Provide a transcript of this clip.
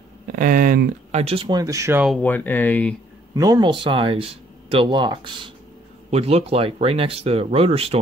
And I just wanted to show what a normal size deluxe would look like right next to the Rotorstorm.